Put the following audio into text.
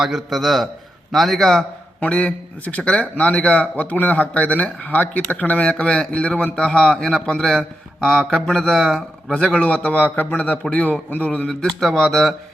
ಆಗಿರ್ತದೆ. ನಾನೀಗ ನೋಡಿ ಶಿಕ್ಷಕರೇ, ನಾನೀಗ ಒತ್ತುಗುಣಿನ ಹಾಕ್ತಾ ಇದ್ದೇನೆ. ಹಾಕಿದ ತಕ್ಷಣವೇ ಯಾಕವೇ ಇಲ್ಲಿರುವಂತಹ ಏನಪ್ಪ ಅಂದರೆ ಕಬ್ಬಿಣದ ರಜಗಳು ಅಥವಾ ಕಬ್ಬಿಣದ ಪುಡಿಯು ಒಂದು ನಿರ್ದಿಷ್ಟವಾದ.